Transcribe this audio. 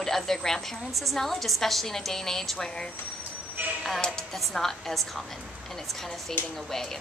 Of their grandparents' knowledge, especially in a day and age where that's not as common and it's kind of fading away.